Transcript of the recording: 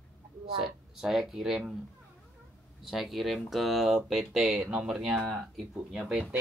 Iya. Saya kirim ke PT, nomornya ibunya PT.